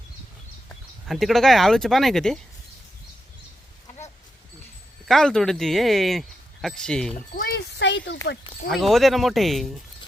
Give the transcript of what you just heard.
आणि तिकडं काय आळूचे पान आहे का ते? काल थोडं ती ए अक्षी. कोई सहित उपट. अगं होते ना मोठे.